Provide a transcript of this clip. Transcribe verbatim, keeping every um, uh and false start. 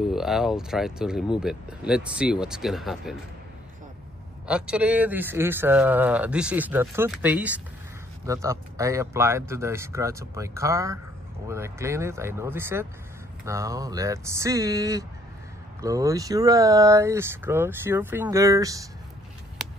I'll try to remove it. Let's see what's gonna happen. Actually, this is uh, this is the toothpaste that I applied to the scratch of my car. When I clean it, I notice it. Now, let's see. Close your eyes, cross your fingers.